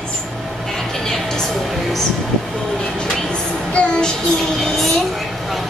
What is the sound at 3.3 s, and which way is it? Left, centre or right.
Child singing, centre.